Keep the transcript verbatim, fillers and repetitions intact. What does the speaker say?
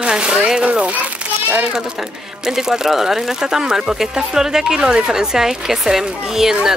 Arreglo. A ver en cuánto están. veinticuatro dólares, no está tan mal porque estas flores de aquí, la diferencia es que se ven bien.